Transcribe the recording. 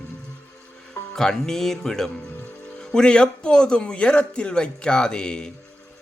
கண்ணீர் விடும். உன்னை எப்போதும் உயரத்தில் வைக்காதே.